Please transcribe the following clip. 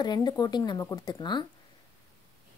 ரெண்டு கோட்டிங் நம்ம கொடுத்துக்கலாம்.